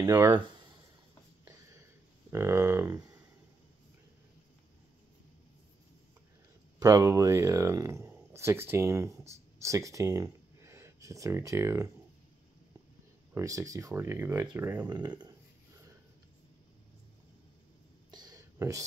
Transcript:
Newer. Probably 16 to 32, probably 64 gigabytes of RAM in it. There's